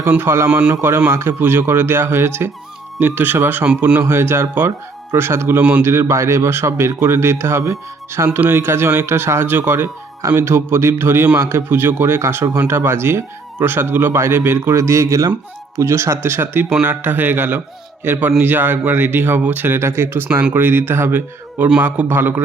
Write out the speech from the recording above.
এখন ফল আমান্য করে মাকে পুজো করে দেওয়া হয়েছে। নিত্যসেবা সম্পূর্ণ হয়ে যাওয়ার পর প্রসাদগুলো মন্দিরের বাইরে এবার সব বের করে দিতে হবে। শান্তনু এই কাজে অনেকটা সাহায্য করে। আমি ধূপ প্রদীপ ধরিয়ে মাকে পুজো করে কাঁসর ঘণ্টা বাজিয়ে প্রসাদগুলো বাইরে বের করে দিয়ে গেলাম। পুজো সারতে সারতেই 7:45 হয়ে গেল। এরপর নিজে আরেকবার রেডি হব, ছেলেটাকে একটু স্নান করিয়ে দিতে হবে। ওর মা খুব ভালো করে।